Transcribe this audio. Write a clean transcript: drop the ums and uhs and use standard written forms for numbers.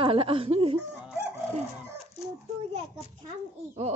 แล้ว หนูตัวใหญ่กับช้างอีก โอ้